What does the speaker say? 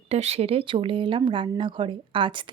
সেরে চলে এলাম রান্নাঘরে। আজ।